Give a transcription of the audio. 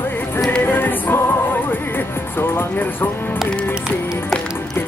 Het leven is mooi, zolang er zon, muziek en